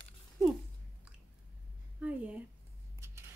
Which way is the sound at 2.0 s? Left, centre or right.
Centre.